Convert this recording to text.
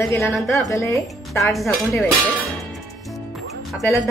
गेल्यानंतर आपल्याला हे ताट झाकून ठेवायचे. आपल्याला.